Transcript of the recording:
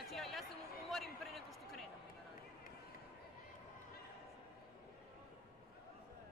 Znači ja se umorim pre nego što krenemo da radimo.